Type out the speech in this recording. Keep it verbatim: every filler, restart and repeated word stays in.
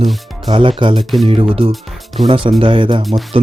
ಕಾಲಕಾಲಕ್ಕೆ ನೀಡುವುದು ಋಣ ಸಂದಾಯದ ಮತ್ತೊಂದು.